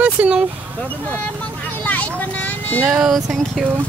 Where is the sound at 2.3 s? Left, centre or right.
Left.